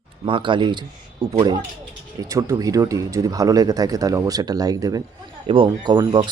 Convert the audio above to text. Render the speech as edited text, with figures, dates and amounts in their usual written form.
মা কালীর উপরে এই ছোট্ট ভিডিওটি যদি ভালো লেগে থাকে তাহলে অবশ্যই একটা লাইক দেবেন এবং কমেন্ট বক্স।